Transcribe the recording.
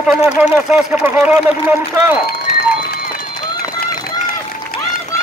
Τον αγώνα σας και προχωράμε δυναμικά.